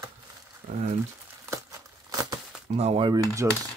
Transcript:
And now I will just